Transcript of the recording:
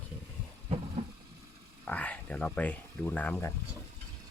ไปเดี๋ยวเราไปดูน้ำกัน